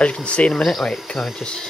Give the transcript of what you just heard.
As you can see in a minute, wait, can I just...